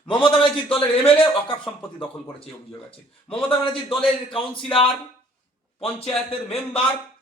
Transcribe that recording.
মমতা ব্যানার্জির দলের এমএলএ ওয়াকফ সম্পত্তি দখল করেছে, অভিযোগ আছে। মমতা ব্যানার্জির দলের কাউন্সিলর, পঞ্চায়েতের মেম্বার।